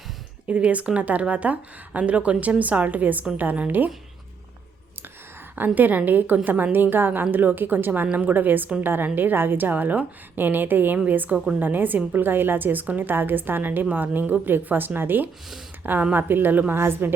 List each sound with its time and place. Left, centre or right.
0.4 s a woman's voice: right
5.5 s a woman's voice: right
8.0 s a woman's voice: right